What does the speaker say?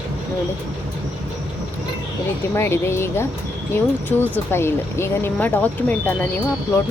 ನೋಡಿ, ಈ ರೀತಿ ಮಾಡಿದೆ. ಈಗ ನೀವು ಚೂಸ್ ಫೈಲ್, ಈಗ ನಿಮ್ಮ ಡಾಕ್ಯುಮೆಂಟನ್ನು ನೀವು ಅಪ್ಲೋಡ್.